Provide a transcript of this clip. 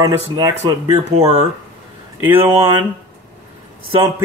I'm just an excellent beer pourer. Either one. Some